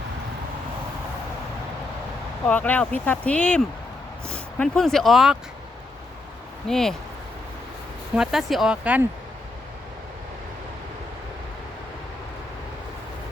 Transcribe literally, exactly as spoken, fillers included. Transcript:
ออกแล้วพี่ทับทิม มันเพิ่งสิออก นี่ หัวตาสิออกกัน